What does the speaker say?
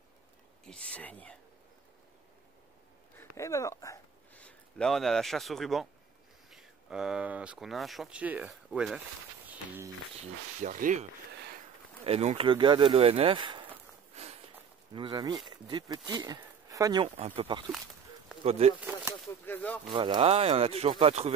Il saigne. Eh ben non. Là, on a la chasse au ruban. Parce qu'on a un chantier ONF qui arrive. Et donc le gars de l'ONF nous a mis des petits fanions un peu partout. Voilà, et on n'a toujours pas trouvé.